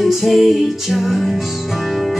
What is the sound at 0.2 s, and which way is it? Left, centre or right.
Music, centre.